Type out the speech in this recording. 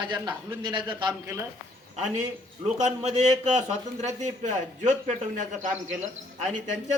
राजांना हाकलून देण्याचं काम केलं आणि लोकांमध्ये एक स्वातंत्र्याची ज्योत पेटवण्याचं काम केलं आणि त्यांच्या.